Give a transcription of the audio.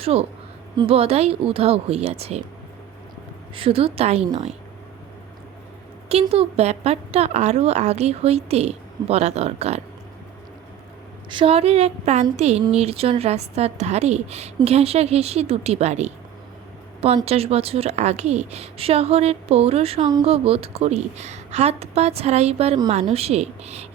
বদাই উধাও হইয়াছে। শুধু তাই নয়, কিন্তু ব্যাপারটা আরও আগে হইতে বলা দরকার। শহরের এক প্রান্তে নির্জন রাস্তার ধারে ঘেঁষাঘেঁষি দুটি বাড়ি। 50 বছর আগে শহরের পৌরসংঘ বোধ করি হাত পা ছাড়াইবার মানসে।